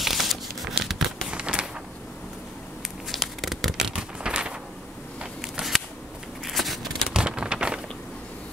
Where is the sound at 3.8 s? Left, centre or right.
Centre.